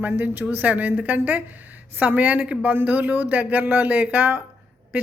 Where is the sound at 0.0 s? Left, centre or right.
Right.